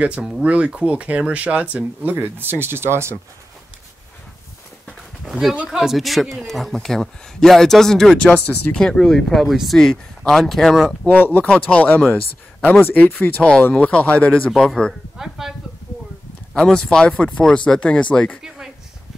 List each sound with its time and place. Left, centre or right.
0.4 s speech: centre; by 3.2 s right
4.8 s a sound: centre
5.7 s a man's voice: centre
11.1 s speech: left
15.1 s a man's voice: centre
16.5 s speech: centre